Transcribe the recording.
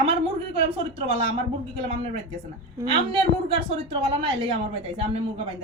আমার মুরগির কইলাম চরিত্র বালা, আমার মুরগি কইলাম আমনের বাড়িতে গেছে না। আমনের মুরগার চরিত্র বালা না এলেই আমার বাড়িতে আইছে, আমনের মুরগা বাইন্দা।